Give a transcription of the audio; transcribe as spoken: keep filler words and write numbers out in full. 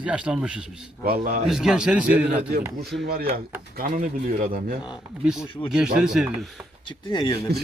Yaşlanmışız biz. Vallahi Biz gençleri seyrediyoruz artık. Yemin ediyorum, kuşun var ya kanını biliyor adam ya. Biz Kuş uçuyor. gençleri seyrediyoruz. Çıktın ya yerine.